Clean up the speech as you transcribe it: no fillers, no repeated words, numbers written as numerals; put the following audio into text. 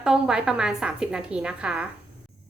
ต้มไว้ประมาณ 30 นาทีนะคะ